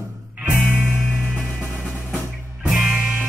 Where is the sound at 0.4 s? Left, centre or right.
Right.